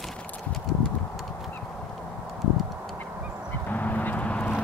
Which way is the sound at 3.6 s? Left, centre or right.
Left.